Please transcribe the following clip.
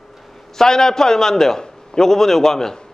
사인 알파 얼마인데요? 요거분에 요거 하면.